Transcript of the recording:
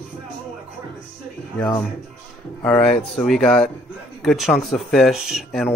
Yum. Alright, so we got good chunks of fish and